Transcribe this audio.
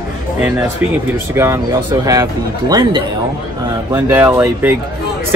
And speaking of Peter Sagan, we also have the Glendale. Glendale, a big